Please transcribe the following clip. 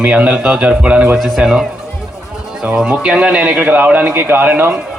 మీ అందరితో జరుపుకోవడానికి వచ్చేసాను. సో ముఖ్యంగా నేను ఇక్కడికి రావడానికి కారణం,